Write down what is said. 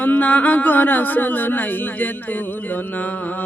না গো রাসূল নাই যে তুলনা।